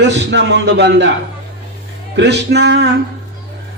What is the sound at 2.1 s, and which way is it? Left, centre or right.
Speech, right.